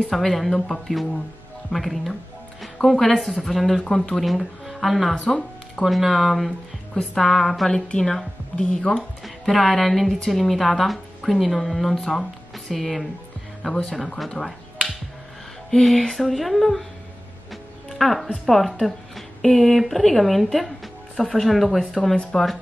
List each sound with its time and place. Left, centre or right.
0.1 s a woman's voice: centre
8.5 s speech: centre
9.2 s speech: centre
14.3 s finger snapping: centre
15.7 s speech: centre
20.5 s music: centre
21.3 s a woman's voice: centre
22.1 s speech: centre